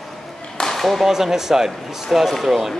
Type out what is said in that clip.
4 balls on his side. He still has a throw in.